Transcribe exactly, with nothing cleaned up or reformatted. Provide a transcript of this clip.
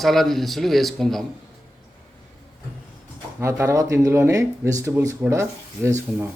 మసాలా దినుసులు వేసుకుందాం. ఆ తర్వాత ఇందులోనే వెజిటబుల్స్ కూడా వేసుకుందాం.